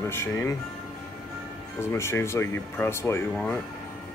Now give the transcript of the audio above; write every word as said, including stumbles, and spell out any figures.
Machine. Those machines, like you press what you want.